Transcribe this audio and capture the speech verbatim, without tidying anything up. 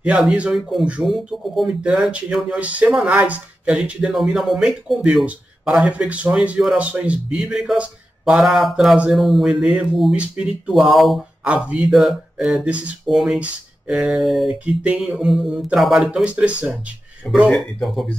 Realizam em conjunto, concomitante, reuniões semanais, que a gente denomina Momento com Deus, para reflexões e orações bíblicas, para trazer um elevo espiritual à vida é, desses homens é, que têm um, um trabalho tão estressante. Pro... Então, estão.